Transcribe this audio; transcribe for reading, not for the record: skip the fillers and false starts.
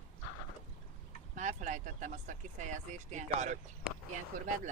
Már elfelejtettem azt a kifejezést, ilyenkor vedd le.